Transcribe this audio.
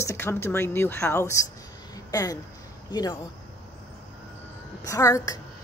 To come to my new house and, you know, park.